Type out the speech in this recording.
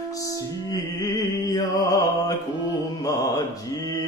Sia.